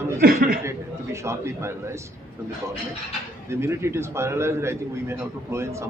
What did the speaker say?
Is expected to be shortly finalized from the government. The minute it is finalized, I think we may have to flow in some.